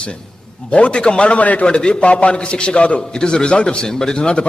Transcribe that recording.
Sin. భౌతిక మరణం అనేటువంటిది పాపానికి శిక్ష కాదు. It is a result of sin, but it is not the